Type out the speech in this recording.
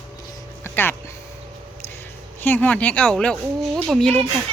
อากาศแห้งฮ้อนแห้งเอาแล้วโอ้ยบ่มีลมค่ะ